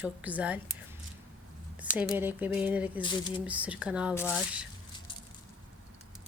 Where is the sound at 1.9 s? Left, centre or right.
Centre.